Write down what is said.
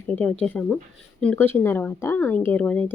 అయితే వచ్చేసాము. ఇంటికి వచ్చిన తర్వాత ఇంక ఈ రోజు అయితే.